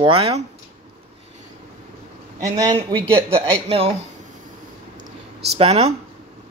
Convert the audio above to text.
Wire. And then we get the 8mm spanner.